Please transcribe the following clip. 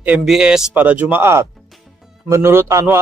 MBS pada Jumaat. Menurut Anwar,